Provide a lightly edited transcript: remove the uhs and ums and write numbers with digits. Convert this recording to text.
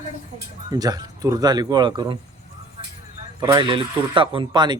झालं, तूर झाली गोळा करून. राहिलेली तूर टाकून पाणी.